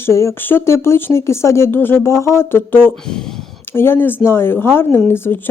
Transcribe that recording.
Якщо тепличники садять дуже багато, то я не знаю, гарне в них, звичайно.